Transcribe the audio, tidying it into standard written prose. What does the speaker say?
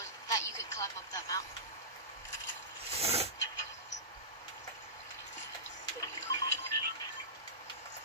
That you could climb up that mountain.